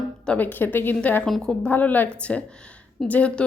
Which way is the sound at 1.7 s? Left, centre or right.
Left.